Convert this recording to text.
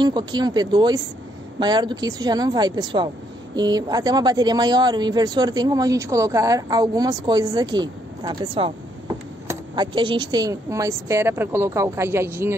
Aqui, um P2, maior do que isso já não vai, pessoal. E até uma bateria maior, um inversor, tem como a gente colocar algumas coisas aqui, tá, pessoal? Aqui a gente tem uma espera para colocar o cadeadinho.